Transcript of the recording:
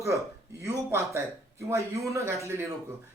You पाहतायत किंवा you न घातलेले लोक.